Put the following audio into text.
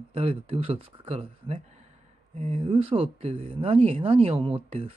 誰だって嘘つくからですね。嘘って何をもってです。